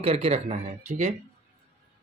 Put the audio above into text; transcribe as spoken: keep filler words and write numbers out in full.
करके रखना है, ठीक है।